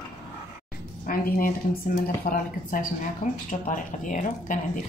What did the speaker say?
عندي هنايا داك المسمن ديال الفران اللي كنت صايبت معاكم، شفتوا الطريقة ديالو، كان عندي.